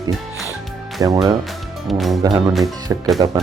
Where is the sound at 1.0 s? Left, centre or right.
Centre.